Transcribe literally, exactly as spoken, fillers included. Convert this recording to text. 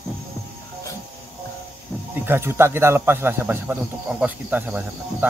tiga juta kita lepas lah sahabat-sahabat untuk ongkos kita sahabat-sahabat. Kita.